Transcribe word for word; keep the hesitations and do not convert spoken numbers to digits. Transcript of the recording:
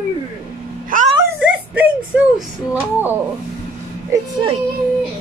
How is this thing so slow? It's like.